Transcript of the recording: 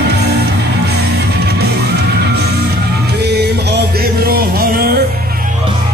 Team of Gabriel Hutter.